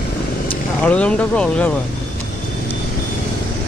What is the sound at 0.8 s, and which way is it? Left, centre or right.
Speech, centre.